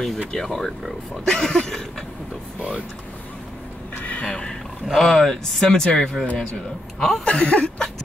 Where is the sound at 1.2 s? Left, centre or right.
Centre.